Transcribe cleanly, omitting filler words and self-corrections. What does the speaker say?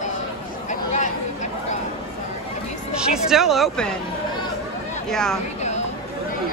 I forgot. Sorry. She's still open. Yeah. There you go.